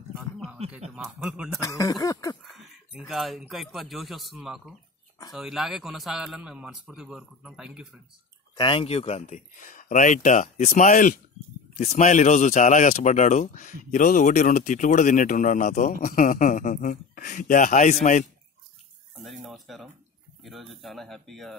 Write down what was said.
తర్వాత మాకైతే మామూలుగా ఉండదు, ఇంకా ఇంకా ఎక్కువ జోష్ వస్తుంది మాకు. సో ఇలాగే కొనసాగాలని మేము మనస్ఫూర్తిగా కోరుకుంటున్నాం. Thank you friends. Thank you Kranthi. Right, Ismail ఈరోజు చాలా కష్టపడ్డాడు. ఈరోజు 1-2 తిట్లు కూడా తిన్నట్టున్నాడు నాతో. Yeah, hi Ismail. అందరికీ నమస్కారం. ఈరోజు చాలా హ్యాపీగా.